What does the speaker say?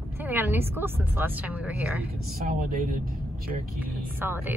I think they got a new school since the last time we were here. The Consolidated Cherokee.